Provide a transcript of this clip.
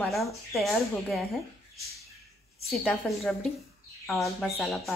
हमारा तैयार हो गया है सीताफल रबड़ी और मसाला।